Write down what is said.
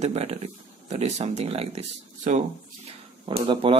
The battery, that is something like this. So what are the polar